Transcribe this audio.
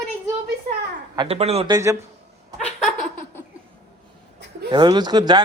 నీకు చూపిస్తా. అట్టి పండు ఒట్టే చెప్పు. ఎవరు చూసుకో.